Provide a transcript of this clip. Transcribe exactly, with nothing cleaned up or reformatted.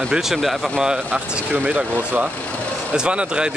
Ein Bildschirm, der einfach mal achtzig Kilometer groß war. Es war eine drei